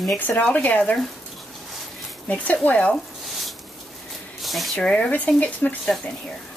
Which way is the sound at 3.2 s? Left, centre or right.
Centre.